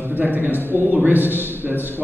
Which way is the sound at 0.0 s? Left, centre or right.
Right.